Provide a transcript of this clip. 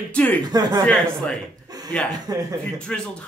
Dude, seriously. Yeah. If you drizzled